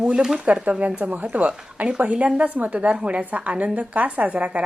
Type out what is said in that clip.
मूलभूत कर्तव्यांचं महत्त्व आणि पहिल्यांदाच मतदार होण्याचा आनंद का साजरा करा.